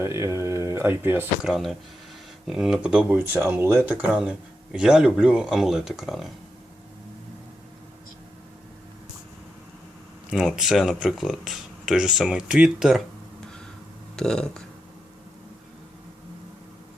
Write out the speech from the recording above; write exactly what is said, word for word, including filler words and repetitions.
I P S-екрани, не подобаються AMOLED-екрани. Я люблю AMOLED-екрани. Ну, це, наприклад, той же самий Twitter. Так.